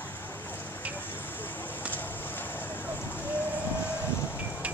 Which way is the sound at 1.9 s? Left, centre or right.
Left.